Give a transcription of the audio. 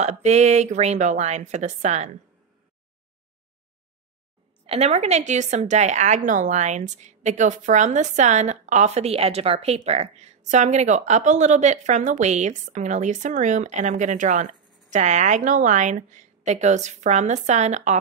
A big rainbow line for the sun. And then we're going to do some diagonal lines that go from the sun off of the edge of our paper. So I'm going to go up a little bit from the waves. I'm going to leave some room, and I'm going to draw a diagonal line that goes from the sun off.